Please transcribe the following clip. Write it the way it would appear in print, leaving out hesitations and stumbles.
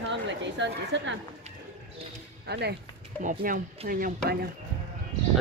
Hơn là chị Sơn chị Xích anh. Ở đây một nhông, hai nhông, ba nhông.